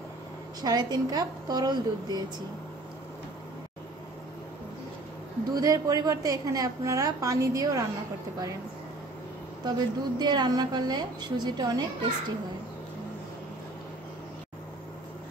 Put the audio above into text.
3.5 cup তরল দুধ দিয়েছি। দুধের পরিবর্তে এখানে আপনারা পানি দিয়েও রান্না করতে পারেন, তবে দুধ দিয়ে রান্না করলে সুজিটা অনেক টেস্টি হয়।